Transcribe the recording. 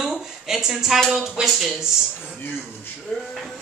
It's entitled Wishes. You sure?